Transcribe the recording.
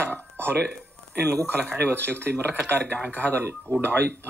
Hore in lagu kala kacay baad sheegtay, mararka qaar gacanka hadal uu dhacay.